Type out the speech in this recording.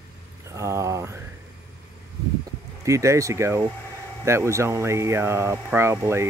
A few days ago, that was only probably